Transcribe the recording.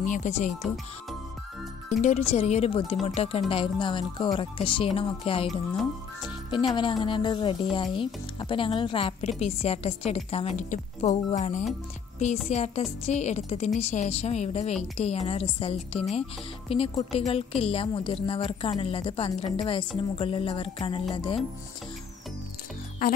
ഉറങ്ങിയൊക്കെ ചെയ്തു. അതിന്റെ ഒരു ചെറിയൊരു ബുദ്ധിമുട്ടൊക്കെ ഉണ്ടായിരുന്നു അവനക്ക്, ഉറക്കക്ഷീണമൊക്കെ ആയിരുന്നു. പിന്നെ അവൻ അങ്ങനെ റെഡിയായി. അപ്പോൾ ഞങ്ങൾ rapid PCR test എടുക്കാൻ വേണ്ടിയിട്ട് പോവുകയാണ്. PCR test എടുത്തതിന് ശേഷം ഇവിടെ വെയിറ്റ് ചെയ്യാണ് റിസൾട്ടിന്. പിന്നെ കുട്ടികൾക്കില്ല, മുതിർന്നവർക്കാണുള്ളത്. 12 വയസ്സിന് മുകളിലുള്ളവർക്കാണുള്ളത്.